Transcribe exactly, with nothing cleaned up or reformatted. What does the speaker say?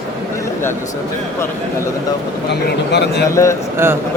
ലാലു സാറിനെ പറഞ്ഞു നല്ലതുണ്ടാവുമ്പോൾ നമ്മളോട് പറഞ്ഞ നല്ല.